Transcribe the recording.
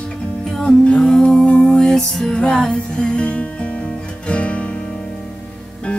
You'll know it's the right thing.